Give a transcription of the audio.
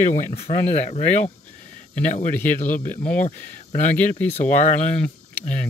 It went in front of that rail, and that would have hit a little bit more. But I get a piece of wire loom and